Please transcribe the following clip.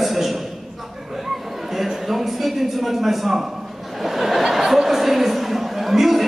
Special. Okay? Don't expect too much my song. Focusing is music.